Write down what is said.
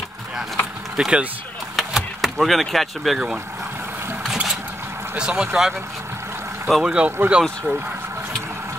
Yeah, I know. Because we're gonna catch a bigger one. Is someone driving? Well, we're going straight.